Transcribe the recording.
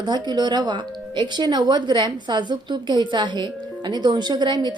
अर्धा किलो रवा, 190 ग्रॅम साजूक तूप घ्यायचं आहे आणि 200 ग्रॅम.